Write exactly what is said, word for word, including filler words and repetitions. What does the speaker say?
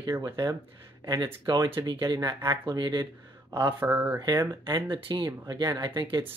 Here with him, and it's going to be getting that acclimated uh, for him and the team. Again, I think it's